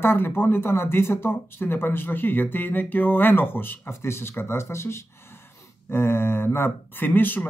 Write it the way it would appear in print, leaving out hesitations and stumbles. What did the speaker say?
Κατάρ λοιπόν ήταν αντίθετο στην επανεισδοχή, γιατί είναι και ο ένοχος αυτής της κατάστασης. Να θυμίσουμε